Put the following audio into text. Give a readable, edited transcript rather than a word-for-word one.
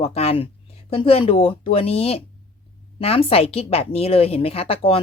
กัน เพื่อนๆดูตัวนี้ น้ำใสกิ๊กแบบนี้เลยเห็นไหมคะตะกอน